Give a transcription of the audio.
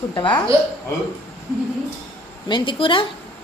కుంటావా మెంతి కూర?